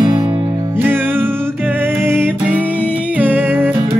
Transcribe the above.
You gave me everything.